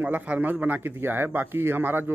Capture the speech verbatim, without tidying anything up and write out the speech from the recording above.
वाला farm house बना के दिया है। बाकी हमारा जो।